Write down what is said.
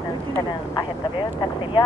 7 ahead of you, taxi via.